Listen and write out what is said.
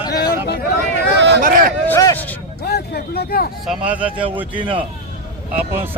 समाजाच्या वतीनं आपण.